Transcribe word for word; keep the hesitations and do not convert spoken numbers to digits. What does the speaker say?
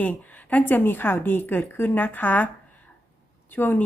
ง ท่านจะมีข่าวดีเกิดขึ้นนะคะ ช่วงนี้